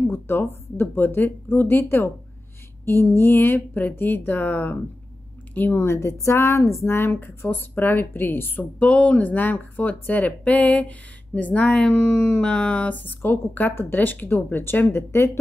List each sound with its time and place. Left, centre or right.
0.0 s speech: left
5.5 s speech: left
5.9 s speech: left
7.0 s speech: left
8.7 s speech: left
12.1 s a sound: centre
12.4 s a sound: centre
12.9 s speech: left